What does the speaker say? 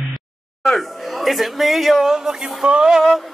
Is it me you're looking for?